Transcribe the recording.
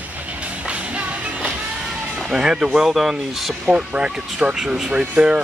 I had to weld on these support bracket structures right there.